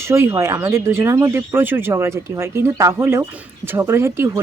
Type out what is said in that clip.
হয়, আমাদের দুজনের মধ্যে প্রচুর ঝগড়াঝাটি হয়, কিন্তু তাহলেও ঝগড়াঝাটি।